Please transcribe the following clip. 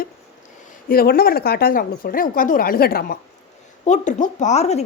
இதில் 1 ஹவரில் காட்டாத நான் உங்களுக்கு சொல்கிறேன். உட்காந்து ஒரு அழுக ட்ராமா போட்டிருக்கும்போது பார்வதி.